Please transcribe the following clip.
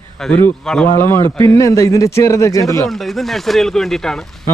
ഒരു വളമാണ്. പിന്നെ എന്താ ഇതിന്റെ ചെറുതൊക്കെ ഉണ്ടല്ലോ. ഇത് നഴ്സറികൾക്ക് വേണ്ടിയിട്ടാണ്.